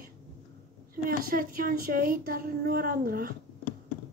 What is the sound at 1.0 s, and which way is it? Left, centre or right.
A woman's voice, right.